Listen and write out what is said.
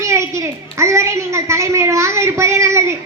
வைக்கிறேன். அதுவரை நீங்கள் தலைமறைவாக இருப்பதே நல்லது.